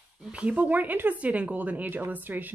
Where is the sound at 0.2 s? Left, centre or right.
Right.